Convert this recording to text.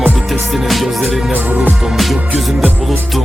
Bir tek senin gözlerine vuruldum. Gökyüzünde buluttum.